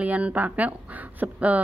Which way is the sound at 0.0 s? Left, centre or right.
Right.